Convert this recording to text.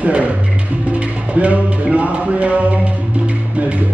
Mr. Bill D'Onofrio, Ms.